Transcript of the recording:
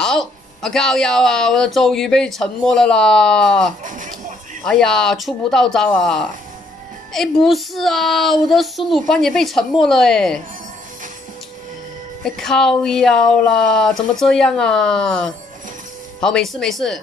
好，啊靠腰啊，我的周瑜被沉没了啦！哎呀，出不到招啊！哎，不是啊，我的孙鲁班也被沉没了哎！哎，靠腰啦，怎么这样啊？好，没事没事。